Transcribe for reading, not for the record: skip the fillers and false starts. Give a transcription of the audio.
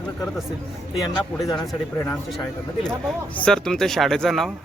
करत असतील तर यांना पुढे जाण्यासाठी प्रेरणा आमच्या शाळेकडनं दिली जाते. सर, तुमच्या शाळेचं नाव?